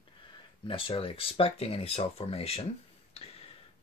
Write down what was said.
Necessarily expecting any cell formation.